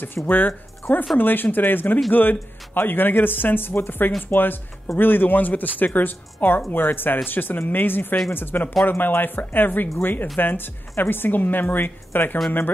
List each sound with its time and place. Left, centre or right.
0.0 s a woman's voice: left